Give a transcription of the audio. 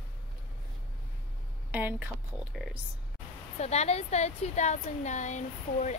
And cup holders. So that is the 2009 Ford.